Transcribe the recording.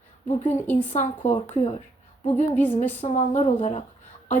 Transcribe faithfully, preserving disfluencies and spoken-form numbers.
Bugün insan korkuyor. Bugün biz Müslümanlar olarak